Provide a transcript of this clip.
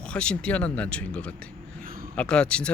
훨씬 뛰어난 난초인 것 같아. 아까 진사.